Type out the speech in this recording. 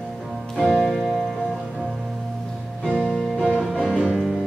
(no speech)